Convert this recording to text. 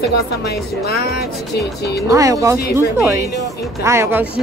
Você gosta mais de mate, de nude, Ah, eu gosto dos vermelho? Dois. Então, Ah, eu gosto de